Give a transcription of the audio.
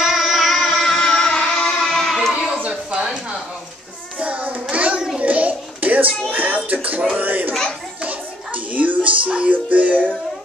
Videos are fun, huh? Oh, this Guess we'll have to climb. Do you see a bear?